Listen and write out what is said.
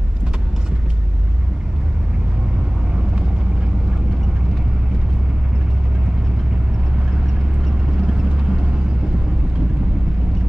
(no speech)